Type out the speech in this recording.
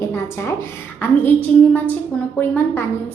না যায়। আমি এই চিংড়ি মাছে কোনো পরিমাণ পানি ইউজ